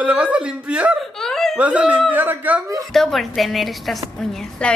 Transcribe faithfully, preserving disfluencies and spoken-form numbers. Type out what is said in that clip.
¿Le vas a limpiar? ¿Vas a limpiar a Cami? Todo por tener estas uñas. La